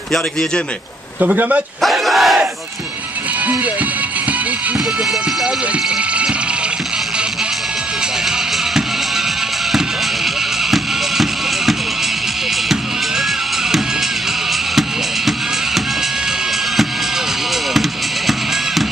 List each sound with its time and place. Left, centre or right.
1.2 s speech: right
1.8 s battle cry: centre
10.7 s music: centre
14.8 s music: centre